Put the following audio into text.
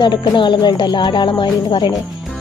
നടക്കുന്ന ആളുകളുണ്ടല്ലോ, ആടാളമാരി എന്ന് പറയണേ.